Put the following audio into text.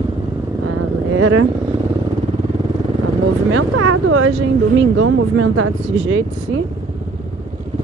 Galera, tá movimentado hoje, hein? Domingão movimentado desse jeito, sim.